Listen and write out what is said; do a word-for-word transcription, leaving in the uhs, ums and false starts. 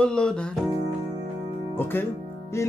Lord. Okay.